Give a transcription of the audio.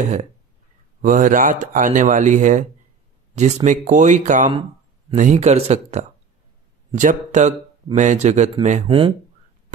है। वह रात आने वाली है जिसमें कोई काम नहीं कर सकता। जब तक मैं जगत में हूँ।